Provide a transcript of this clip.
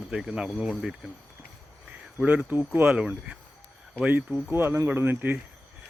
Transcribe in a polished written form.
ത്തേക്ക് നടന്നുകൊണ്ടിരിക്കുന്നത്. ഇവിടെ ഒരു തൂക്കുപാലമുണ്ട്. അപ്പോൾ ഈ തൂക്കുപാലം കടന്നിട്ട്